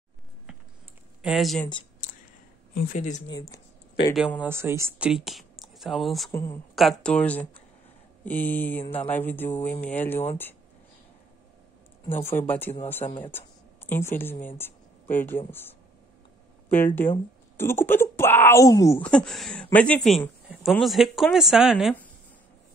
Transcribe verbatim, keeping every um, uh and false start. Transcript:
É, gente. Infelizmente, perdemos nossa streak. Estávamos com catorze. E na live do M L ontem não foi batido nossa meta. Infelizmente, perdemos. Perdemos. Tudo culpa do Paulo. Mas enfim, vamos recomeçar, né?